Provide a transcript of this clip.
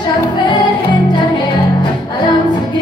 Schaffen hinterher. Alarm zu.